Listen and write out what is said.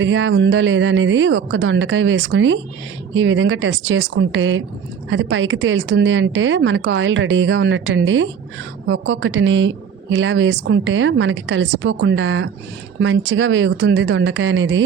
ఉందో లేదా అనేది ఒక్క దొండకాయ వేసుకుని ఈ విధంగా టెస్ట్ చేసుకుంటే అది పైకి తేలుతుంది అంటే మనకు ఆయిల్ రెడీగా ఉన్నట్టండి. ఒక్కొక్కటిని ఇలా వేసుకుంటే మనకి కలిసిపోకుండా మంచిగా వేగుతుంది దొండకాయ అనేది.